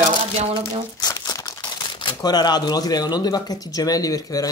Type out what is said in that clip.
L'abbiamo. Ancora Radu, no, ti prego, non due pacchetti gemelli perché veramente.